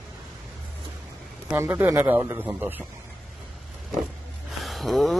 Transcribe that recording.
കണ്ടിട്ട് തന്നെ രാവിലെ ഒരു സന്തോഷം.